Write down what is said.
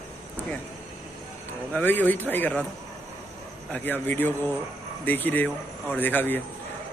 ठीक है, तो मैं वही ट्राई कर रहा था। बाकी आप वीडियो को देख ही रहे हो और देखा भी है।